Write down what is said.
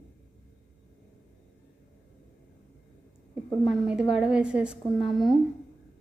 ఇప్పుడు మనం ఇది వడ వేసేసుకుందాము.